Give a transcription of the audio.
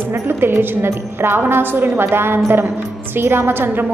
తెలియచున్నది. రావణాసురుని వధానంతరం శ్రీరామచంద్రమూర్తి.